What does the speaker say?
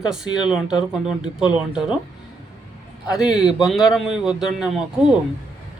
సీలలు అంటారు, కొంతమంది డిప్పలు అంటారు. అది బంగారం వద్దన్న మాకు.